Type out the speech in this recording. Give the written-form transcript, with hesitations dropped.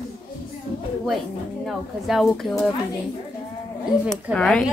Wait, no, because that will kill everything. Even because All right.